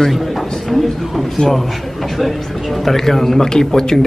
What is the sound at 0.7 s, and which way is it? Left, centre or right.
A man's voice, centre.